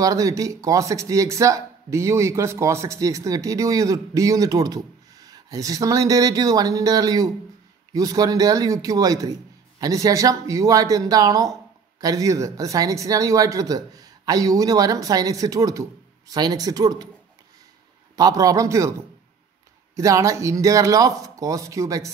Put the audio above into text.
സ്ക്വയർന്ന് കിട്ടി. Cos x dx du equals cos x dx എന്ന് കിട്ടി. ഡി യു എന്നിട്ട് കൊടുത്തു. അതിനുശേഷം നമ്മൾ ഇൻറ്റഗ്രേറ്റ് ചെയ്തു. വണ്ണിന്റെ integral u, u square integral u cube by three. അതിനുശേഷം യു ആയിട്ട് എന്താണോ കരുതിയത്, അത് സൈൻ എക്സിനാണ് യു ആയിട്ടെടുത്തത്. ആ യുവിന് പകരം സൈൻ എക്സ് ഇട്ട് കൊടുത്തു, സൈൻ എക്സ് ഇട്ട് കൊടുത്തു. അപ്പോൾ ആ പ്രോബ്ലം തീർന്നു. ഇതാണ് integral of cos cube x.